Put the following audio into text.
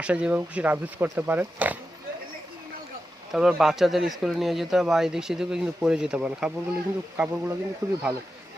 বাসায় যেভাবে খুশি রাফ ইউজ করতে পারেন। তারপর বাচ্চাদের স্কুলে নিয়ে যেতে হয় বা এদিক সেদিকে কিন্তু পরে যেতে পারেন। কাপড়গুলো কিন্তু খুবই ভালো।